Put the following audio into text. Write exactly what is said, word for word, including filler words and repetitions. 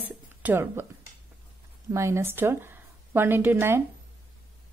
Twelve minus twelve one into nine.